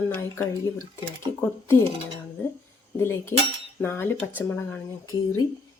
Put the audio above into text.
നന്നായി കഴുകി വൃത്തിയാക്കി കൊത്തി അരിഞ്ഞതാണിത്. ഇതിലേക്ക് 4 പച്ചമുളകാണ് ഞാൻ കീറി.